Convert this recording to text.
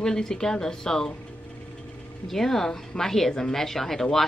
Really together. So yeah, my hair is a mess, y'all. I had to wash.